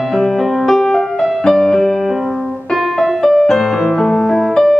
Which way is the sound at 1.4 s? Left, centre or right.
Centre.